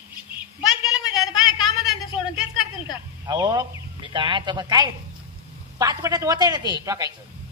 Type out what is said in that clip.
बंद केलं म्हणजे आता बाया कामधंदे सोडून तेच करतील का? अहो, मी काय तर मग काय 5 मिनिटात होत आहे ना ते टोकायचं.